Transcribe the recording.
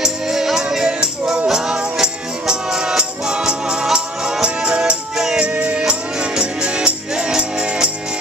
I've been for a walk on a winter's day.